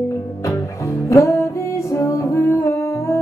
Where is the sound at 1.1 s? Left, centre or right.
Left.